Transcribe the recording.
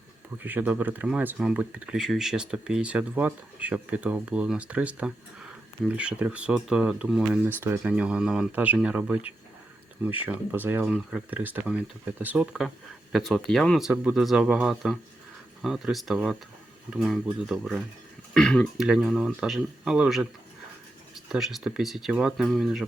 Поки що добре тримається, мабуть, підключу ще 150 Вт, щоб від того було у нас 300. Більше 300, думаю, не стоїть на нього навантаження робити, тому що по заявленим характеристикам він то 500, 500 явно це буде забагато, а 300 Вт, думаю, буде добре для нього навантаження. Але вже теж 150 ваттним він вже.